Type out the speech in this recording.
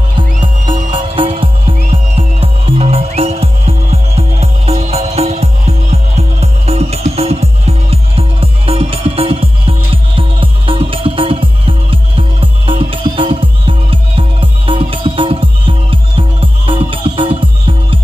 (no speech)